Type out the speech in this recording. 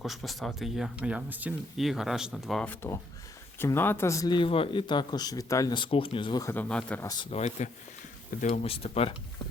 Також поставити, є в наявності і гараж на два авто. Кімната зліва і також вітальня з кухнею з виходом на терасу. Давайте подивимось тепер.